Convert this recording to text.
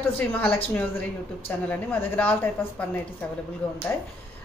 Shri Mahalakshmi hosiery YouTube channel అండి. మా దగ్గర all type of spun nighties అవైలబుల్గా ఉంటాయి.